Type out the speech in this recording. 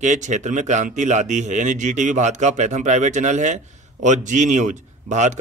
के क्षेत्र में क्रांति ला दी है। यानी जी टीवी भारत का प्रथम प्राइवेट चैनल है और जी न्यूज भारत।